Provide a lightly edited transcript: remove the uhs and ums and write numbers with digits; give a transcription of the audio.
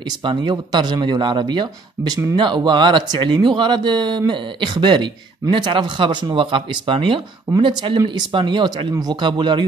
الاسبانية والترجمة ديال العربية، باش منا هو غرض تعليمي وغرض اخباري، منا تعرف الخبر شنو واقع في اسبانيا، ومنا تعلم الاسبانية وتعلم vocabulario.